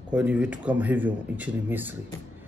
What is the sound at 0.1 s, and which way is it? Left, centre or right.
A man's voice, centre.